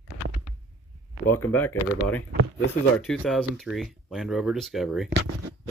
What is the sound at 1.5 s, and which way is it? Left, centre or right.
Speech, centre.